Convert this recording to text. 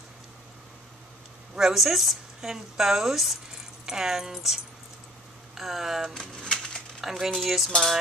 roses and bows, and I'm going to use my